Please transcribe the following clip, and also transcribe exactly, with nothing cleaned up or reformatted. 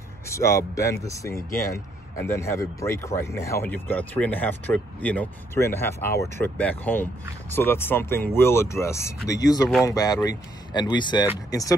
uh, bend this thing again and then have it break right now, and you've got a three and a half trip, you know, three and a half hour trip back home. So that's something we'll address. They use the wrong battery, and we said instead